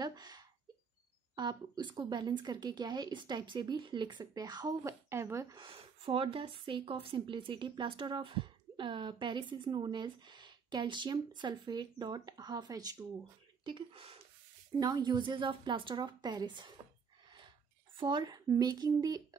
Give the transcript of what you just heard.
आप उसको बैलेंस करके क्या है इस टाइप से भी लिख सकते हैं। However for the sake of simplicity plaster of Paris is known as calcium sulphate dot half H2O। ठीक है। Now uses of plaster of Paris for making the